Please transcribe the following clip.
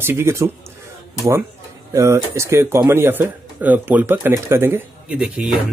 MCB के through वो हम इसके कॉमन या फिर पोल पर कनेक्ट कर देंगे। ये देखिए, ये हमने।